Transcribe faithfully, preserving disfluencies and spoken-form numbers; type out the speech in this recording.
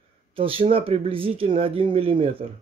Толщина приблизительно один миллиметр.